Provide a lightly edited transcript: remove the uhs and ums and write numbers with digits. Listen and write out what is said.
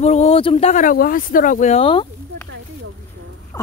보고 좀 따가라고 하시더라고요. 이거 따야 돼, 여기서.